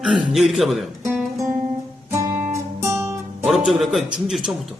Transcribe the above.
얘 이렇게 잡아야 돼요. 어렵죠? 그러니까 중지로 처음부터.